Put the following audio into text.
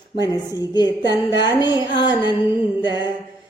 ಮನಸ್ಸಿಗೆ ತಂದಾನೆ ಆನಂದ.